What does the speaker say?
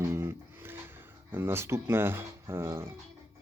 Наступне.